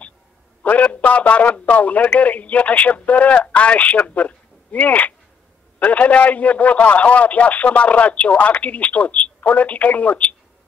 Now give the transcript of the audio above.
በረባ ባረባው ነገር እየተሸበረ አያሸብር። ይህ በተለያየ ቦታ ህወሓት ያሰማራቸው አክቲቪስቶች፣ ፖለቲከኞች።